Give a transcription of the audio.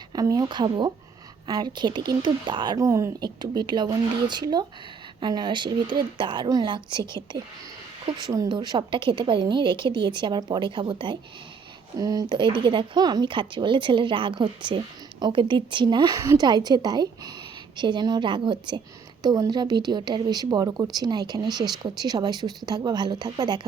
আমিও খাবো। আর খেতে কিন্তু দারুণ, একটু বিট লবণ দিয়েছিল আনারসের ভিতরে, দারুণ লাগছে খেতে, খুব সুন্দর। সবটা খেতে পারিনি, রেখে দিয়েছি, আবার পরে খাবো তাই। তো এদিকে দেখো আমি খাচ্ছি বলে ছেলের রাগ হচ্ছে, ওকে দিচ্ছি না, চাইছে তাই, সে যেন রাগ হচ্ছে। তো বন্ধুরা, ভিডিওটা আর বেশি বড় করছি না, এখানেই শেষ করছি। সবাই সুস্থ থাকবা, ভালো থাকবা, দেখা।